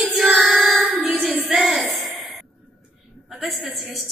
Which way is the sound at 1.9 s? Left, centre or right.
Centre.